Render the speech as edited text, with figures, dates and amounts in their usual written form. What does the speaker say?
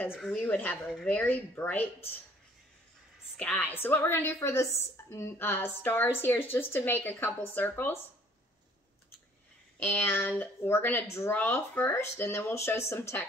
Because we would have a very bright sky. So what we're going to do for the stars here is just to make a couple circles. And we're going to draw first, and then we'll show some text.